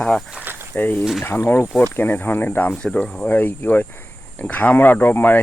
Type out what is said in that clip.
এই ধানৰ ওপৰত কেনেধৰণে ড্ৰাম চেডৰ হয়, কি কয়, ঘাঁহ মৰা দৰৱ মাৰে।